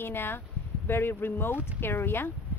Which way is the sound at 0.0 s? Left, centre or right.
Left.